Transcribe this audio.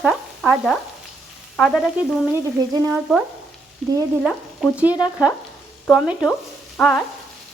আদাটাকে 2 minute ভেজে নেওয়ার পর দিয়ে দিলাম কুচিয়ে রাখা টমেটো আর।